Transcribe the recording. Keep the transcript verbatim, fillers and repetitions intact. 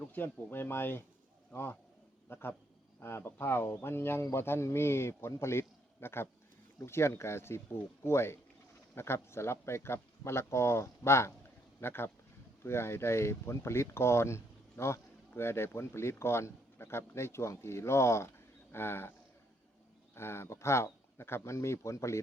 ลูกเชียนปลูกใหม่ๆเนาะ นะครับอ่าบักพร้าวมันยังบ่ทันมีผลผลิตนะครับ ลูกเชียนก็สิปลูกกล้วย นะครับ สลับไปกับมะละกอบ้างนะครับ เพื่อให้ได้ผลผลิตก่อนเนาะเพื่อให้ได้ผลผลิตก่อนนะครับ ในช่วงที่รออ่า อ่าบักพร้าวนะครับ มันมีผลผลิต